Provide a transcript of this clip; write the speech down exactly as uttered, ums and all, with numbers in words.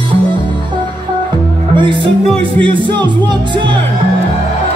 Make some noise for yourselves one time.